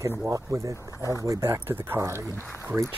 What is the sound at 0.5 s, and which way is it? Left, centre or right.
Speech, right.